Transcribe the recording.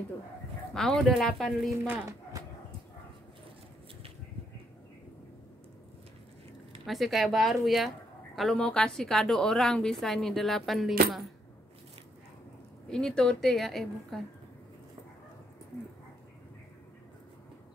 Itu. Mau 85. Masih kayak baru ya. Kalau mau kasih kado orang bisa ini 85. Ini tote ya, bukan.